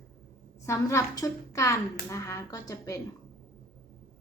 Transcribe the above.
สำหรับชุดกันนะคะก็จะเป็น